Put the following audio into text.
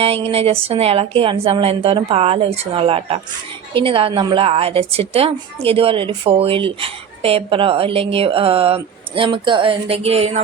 ഞാൻ ഇങ്ങനെ ജസ്റ്റ് ഒന്ന് ഇളക്കി കാണിച്ച് നമ്മൾ എന്തോരം പാലൊഴിച്ചെന്നുള്ള കേട്ടോ. പിന്നെ ഇതാ നമ്മൾ അരച്ചിട്ട് ഇതുപോലൊരു ഫോയിൽ പേപ്പറോ അല്ലെങ്കിൽ നമുക്ക് എന്തെങ്കിലും.